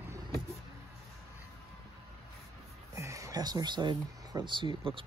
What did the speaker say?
Passenger side front seat looks